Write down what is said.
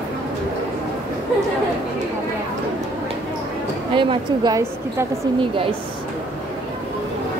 Ayo maju guys, kita kesini guys.